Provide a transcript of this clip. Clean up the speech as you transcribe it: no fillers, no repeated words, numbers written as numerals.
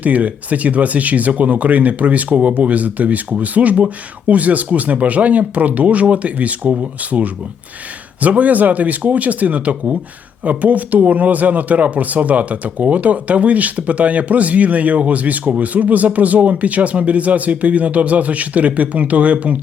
Статті 26 Закону України про військовий обов'язок та військову службу у зв'язку з небажанням продовжувати військову службу. Зобов'язати військову частину таку повторно розглянути рапорт солдата такого-то та вирішити питання про звільнення його з військової служби за призовом під час мобілізації відповідно до абзацу 4 підпункту Г пункту.